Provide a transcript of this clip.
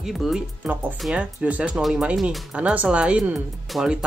Beli knock off-nya Studio Series 05 ini, karena selain kualitas